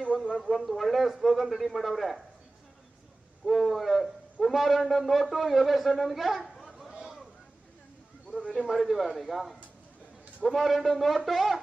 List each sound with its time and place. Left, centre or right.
0.3 s speech: centre
3.4 s a man's voice: centre
6.9 s a sound: centre
8.6 s speech: centre